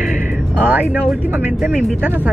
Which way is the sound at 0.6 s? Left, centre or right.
Right.